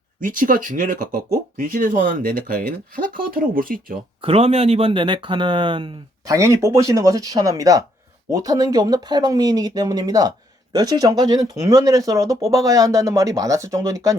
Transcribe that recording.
위치가 중열에 가깝고 분신을 소환하는 네네카에는 하나 카운터라고 볼 수 있죠. 그러면 이번 네네카는 당연히 뽑으시는 것을 추천합니다. 못하는 게 없는 팔방미인이기 때문입니다. 며칠 전까지는 동면을 해서라도 뽑아가야 한다는 말이 많았을 정도니까요.